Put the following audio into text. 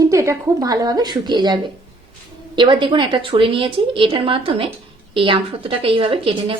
কিন্তু এটা খুব ভালোভাবে শুকিয়ে যাবে। এবার দেখুন একটা ছুরি নিয়েছি, এটার মাধ্যমে এই আমসত্ত্বটাকে এইভাবে কেটে নেব।